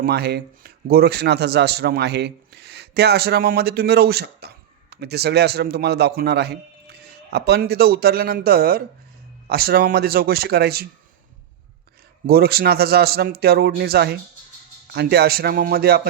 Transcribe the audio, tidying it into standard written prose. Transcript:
आहे, गोरक्षनाथाचा आश्रम आहे. त्या आश्रमामध्ये तुम्ही राहू शकता. मी ते सगळे आश्रम तुम्हाला दाखवणार आहे. आपण तिथं उतरल्यानंतर आश्रमामध्ये चौकशी करायची. गोरक्षनाथाचा आश्रम त्या रोडनीच आहे आणि त्या आश्रमामध्ये आपण.